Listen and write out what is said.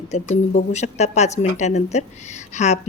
तर तुम्ही बघू शकता 5 मिनिटानंतर हा.